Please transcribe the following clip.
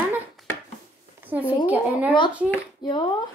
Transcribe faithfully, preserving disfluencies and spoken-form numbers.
Sen fick jag Energy. Joo.